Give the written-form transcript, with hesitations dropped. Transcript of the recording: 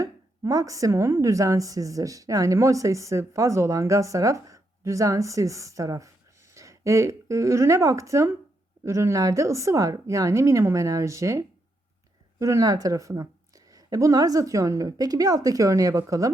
Maksimum düzensizdir. Yani mol sayısı fazla olan gaz taraf düzensiz taraf. Ürüne baktım. Ürünlerde ısı var. Yani minimum enerji ürünler tarafına. Bunlar zıt yönlü. Peki bir alttaki örneğe bakalım.